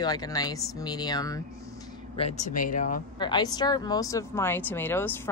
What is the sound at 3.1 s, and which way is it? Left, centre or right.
Speech, centre.